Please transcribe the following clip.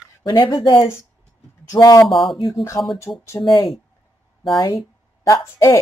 Whenever there's drama, you can come and talk to me, right? That's it.